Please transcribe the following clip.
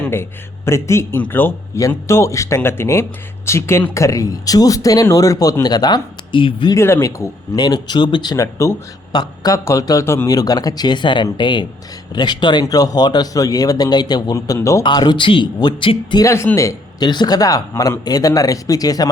అంటే ప్రతి ఇంట్లో ఎంతో ఇష్టంగా తినే చికెన్ కర్రీ చూస్తేనే నోరూరిపోతుంది కదా. ఈ వీడియోలో మీకు నేను చూపించినట్టు పక్కా కొలతలతో మీరు గనక చేశారంటే రెస్టారెంట్లో, హోటల్స్లో ఏ విధంగా అయితే ఉంటుందో ఆ రుచి వచ్చి తీరాల్సిందే. తెలుసు కదా, మనం ఏదన్నా రెసిపీ చేసామంటే.